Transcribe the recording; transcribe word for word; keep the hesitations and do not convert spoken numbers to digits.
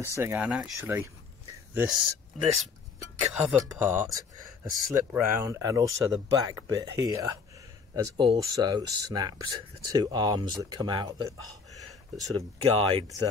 Thing, and actually this this cover part has slipped round, and also the back bit here has also snapped. The two arms that come out that, that sort of guide the